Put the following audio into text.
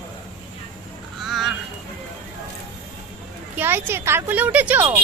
কি হয়েছে? কার কোলে উঠেছো?